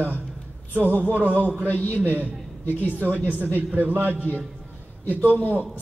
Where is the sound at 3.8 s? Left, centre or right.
Right.